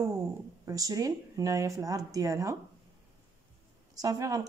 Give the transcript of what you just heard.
20 هنايا في العرض ديالها. صافي.